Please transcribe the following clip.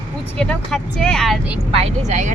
পুচকেটাও খাচ্ছে, আর এই বাইরে জায়গা।